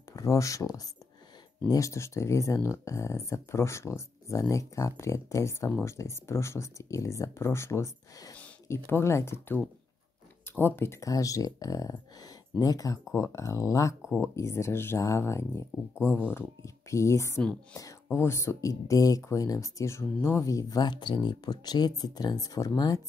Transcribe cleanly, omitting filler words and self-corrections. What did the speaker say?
Prošlost. Nešto što je vezano za prošlost, za neka prijateljstva možda iz prošlosti ili za prošlost. I pogledajte tu, opet kaže nekako lako izražavanje u govoru i pismu. Ovo su ideje koje nam stižu, novi vatreni počeci transformacije.